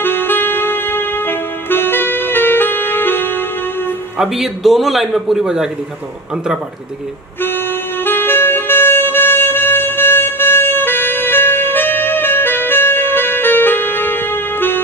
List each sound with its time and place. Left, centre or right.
0.0 s music: left
4.2 s a man's voice: centre
7.4 s music: left